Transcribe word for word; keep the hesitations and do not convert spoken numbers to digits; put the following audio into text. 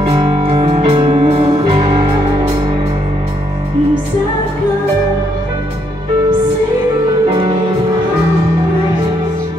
(no speech)